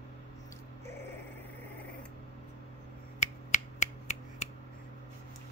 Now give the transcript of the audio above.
(no speech)